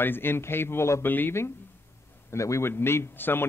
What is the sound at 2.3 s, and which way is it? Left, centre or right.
A man's voice, left.